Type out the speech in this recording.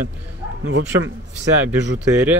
Ну, в общем, вся бижутерия.